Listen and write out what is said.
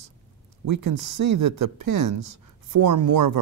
We can see that the pins form more of a